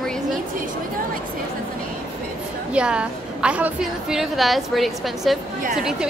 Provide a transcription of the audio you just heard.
Reason. Me too. Should we go like see if there's any food stuff? Yeah. I have a feeling the food over there is really expensive. Yeah. So do you think